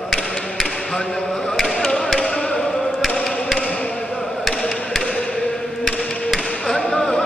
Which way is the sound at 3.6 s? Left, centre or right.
Left.